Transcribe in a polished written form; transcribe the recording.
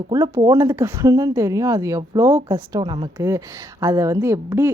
அதுக்குள்ளே போனதுக்கப்புறம் தான் தெரியும் அது எவ்வளோ கஷ்டம் நமக்கு. அதை வந்து எப்படி.